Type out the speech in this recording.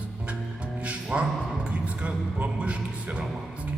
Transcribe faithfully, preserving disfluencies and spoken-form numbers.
Ішла кицька по мишки сіроманській.